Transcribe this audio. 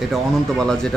এটা অনন্তবালা, যেটা।